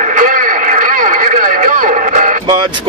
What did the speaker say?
Mod Squad.